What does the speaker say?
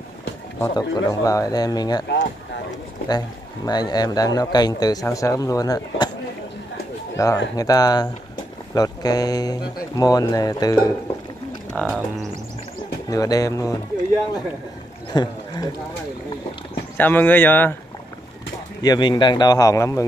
Phong tục của đồng bào Ê Đê mình á. Đây, mấy anh em đang nấu canh từ sáng sớm luôn á. Đó, người ta lột cái môn này từ nửa đêm luôn. Chào mọi người nhá. Giờ mình đang đau họng lắm mọi.